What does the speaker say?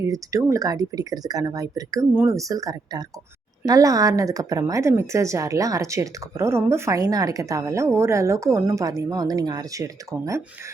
இழுத்துட்டு உங்களுக்கு அடி பிடிக்கிறதுக்கான வாய்ப்பு இருக்குது. 3 விசில் கரெக்டாக இருக்கும். நல்லா ஆறுனதுக்கப்புறமா இதை மிக்சர் ஜாரில் அரைச்சி எடுத்துக்க போகிறோம். ரொம்ப ஃபைனாக அரைக்க தேவையில்ல, ஓரளவுக்கு ஒன்றும் பாதியமாக வந்து நீங்கள் அரைச்சி எடுத்துக்கோங்க.